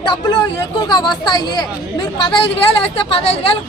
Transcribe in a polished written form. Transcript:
డబ్బులు ఎక్కువగా వస్తాయి. మీరు 15,000 వేస్తే 15,000.